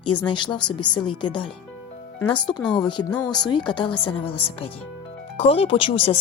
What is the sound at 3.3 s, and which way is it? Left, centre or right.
Speech, centre.